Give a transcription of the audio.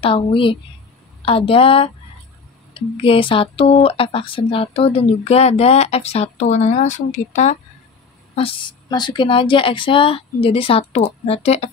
Ketahui ada G1, F aksen 1, dan juga ada F1. Nah, ini langsung kita masukin aja X-nya menjadi 1. Berarti F